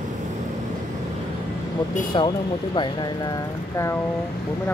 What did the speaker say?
1 6 đến 1 7 này là cao 45.